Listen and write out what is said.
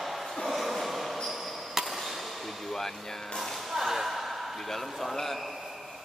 Tujuannya. Iya. Di dalam soalnya.